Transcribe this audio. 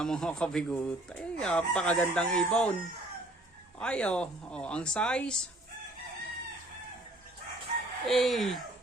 Mga kabigot. Ay, napakagandang ibon. Ay, oh, ang size. Eh.